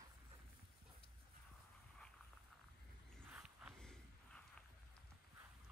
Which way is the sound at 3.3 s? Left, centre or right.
Centre.